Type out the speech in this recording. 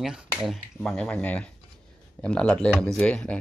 Nhá. Đây này, bằng cái vành này này. Em đã lật lên ở bên dưới này. Đây.